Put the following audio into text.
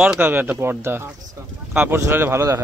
দরকার একটা পর্দা, কাপড় ঝোলালে ভালো দেখা।